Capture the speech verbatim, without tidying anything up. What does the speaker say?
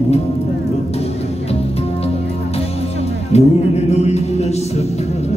胸の痛さ。